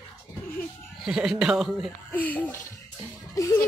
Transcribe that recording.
Dong.